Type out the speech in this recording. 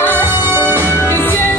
Que siento.